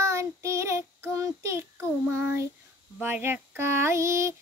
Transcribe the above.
തിരക്കും തിക്കുമായി വഴക്കായി.